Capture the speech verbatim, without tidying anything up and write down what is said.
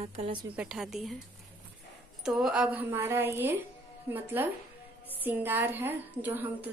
कलश भी बैठा दी है। तो अब हमारा ये मतलब श्रृंगार है जो हम।